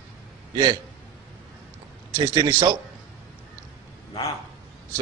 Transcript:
Yeah. Taste any salt? Nah.